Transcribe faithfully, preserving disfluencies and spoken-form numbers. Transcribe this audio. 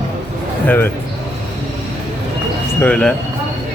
Evet. Şöyle.